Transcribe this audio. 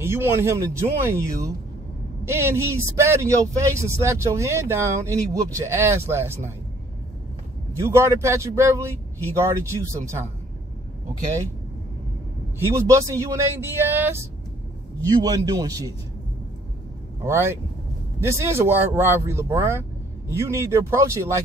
And you wanted him to join you, and he spat in your face and slapped your hand down, and he whooped your ass last night. You guarded Patrick Beverley, he guarded you sometime. Okay? He was busting you and AD ass, you wasn't doing shit. All right? This is a rivalry, LeBron. You need to approach it like